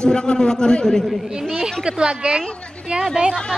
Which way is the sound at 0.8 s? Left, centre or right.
Centre.